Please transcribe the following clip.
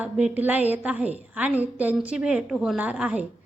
भेटीला येत आहे आणि त्यांची भेट होणार आहे.